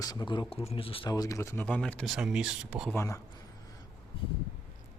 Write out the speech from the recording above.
Samego roku również została zgilotynowana i w tym samym miejscu pochowana.